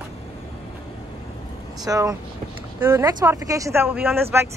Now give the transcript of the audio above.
So the next modifications that will be on this bike